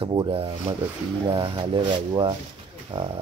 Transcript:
Saboda matsatsi na halin rayuwa.